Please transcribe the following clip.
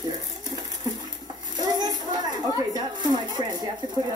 Who's this for? Okay, that's for my friends. You have to put it